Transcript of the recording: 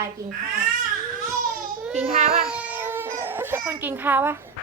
กินข้าว กินข้าวป่ะ คนกินข้าวป่ะ